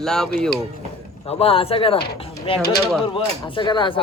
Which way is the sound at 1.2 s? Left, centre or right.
Left.